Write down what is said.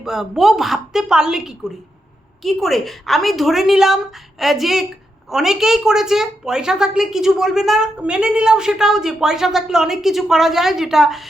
বউ ভাবতে পারলে কি করে? কি করে? আমি ধরে নিলাম যে অনেকেই করেছে, পয়সা থাকলে কিছু বলবে না, মেনে নিলাম সেটাও যে পয়সা থাকলে অনেক কিছু করা যায়, যেটা।